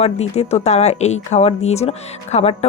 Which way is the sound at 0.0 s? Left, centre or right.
Centre.